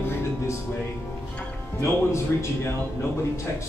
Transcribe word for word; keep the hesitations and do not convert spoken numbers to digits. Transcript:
Treated this way. No one's reaching out, nobody texts.